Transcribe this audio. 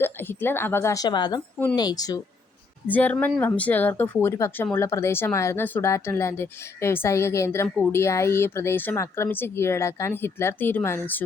Hitler അവകാശവാദം ഉന്നയിച്ചു. German വംശജർക്ക് ഭൂരിപക്ഷമുള്ള പ്രദേശമായിരുന്നു സുഡാറ്റൻലാൻഡ്. വ്യാവസായിക കേന്ദ്രം കൂടിയായ ഈ പ്രദേശം ആക്രമിച്ച് കീഴടക്കാൻ ഹിറ്റ്ലർ തീരുമാനിച്ചു.